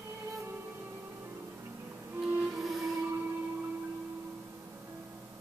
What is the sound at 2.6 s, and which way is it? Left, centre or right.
Train, centre.